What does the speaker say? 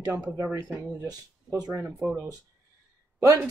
Dump of everything. We just post random photos. But